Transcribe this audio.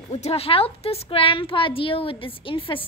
To help this grandpa deal with this infestation.